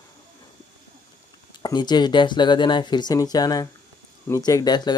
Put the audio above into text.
नीचे डैश लगा देना है, फिर से नीचे आना है, नीचे एक डैश लगा।